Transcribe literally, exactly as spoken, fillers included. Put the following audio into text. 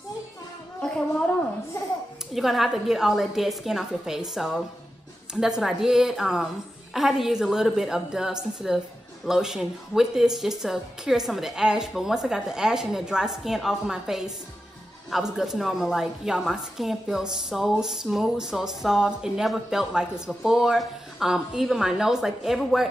Okay, well, hold on. You're gonna have to get all that dead skin off your face. So that's what I did. Um, I had to use a little bit of Dove Sensitive Lotion with this just to cure some of the ash. But once I got the ash and the dry skin off of my face, I was good to normal. Like, y'all, my skin feels so smooth, so soft. It never felt like this before. Um, even my nose, like everywhere.